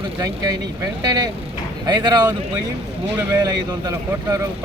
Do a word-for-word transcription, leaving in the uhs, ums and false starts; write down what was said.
జంకైని వెంటనే హైదరాబాద్ పోయి మూడు వేల ఐదు వందల కోట్ల రూపాయలు.